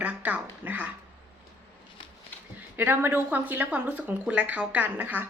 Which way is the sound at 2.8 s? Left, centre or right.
Right.